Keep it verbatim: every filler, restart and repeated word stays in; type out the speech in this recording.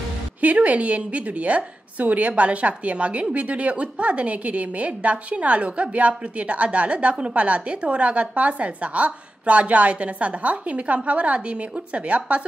හිරු එළියෙන් විදුලිය, සූර්ය බලශක්තිය මගින් විදුලිය උත්පාදනය කිරීමේ දක්ෂිණාලෝක ව්‍යාපෘතියට අදාළ දකුණු පළාතේ තෝරාගත් පාසල් සහ රාජ්‍ය ආයතන සඳහා හිමිකම් පවරා දීමේ උත්සවයක් පසු.